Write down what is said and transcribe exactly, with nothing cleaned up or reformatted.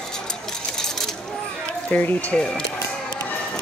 thirty-two.